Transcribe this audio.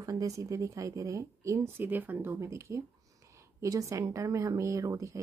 फंदे सीधे दिखाई दे रहे हैं, इन सीधे फंदों में देखिए ये जो सेंटर में हमें ये रो दिखाई।